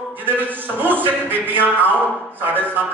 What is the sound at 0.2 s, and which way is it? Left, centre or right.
A man's voice, right.